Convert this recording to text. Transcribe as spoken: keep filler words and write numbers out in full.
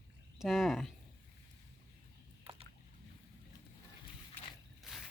จ้า